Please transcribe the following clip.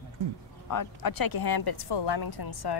I'd shake your hand, but it's full of lamingtons, so.